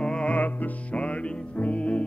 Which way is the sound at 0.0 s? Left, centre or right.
Centre.